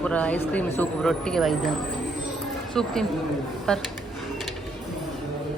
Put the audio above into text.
ಪೂರ ice cream soup ಒಟ್ಟಿಗೆ ಬೈದ. ಸೂಪ್ ತಿನ್ ಪರ್.